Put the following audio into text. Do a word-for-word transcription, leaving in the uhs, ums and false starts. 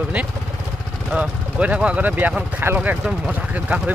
পিনি। গৈ থাকোঁ, আগতে বিয়াখন খাই লগে একদম মজাকৈ গাহৰি।